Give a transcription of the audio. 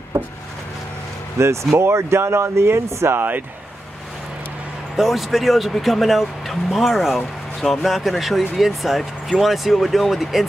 There's more done on the inside. Those videos will be coming out tomorrow, so I'm not gonna show you the inside. If you wanna see what we're doing with the inside,